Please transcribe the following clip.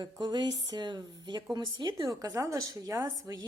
Колись в якомусь відео казала, що я свої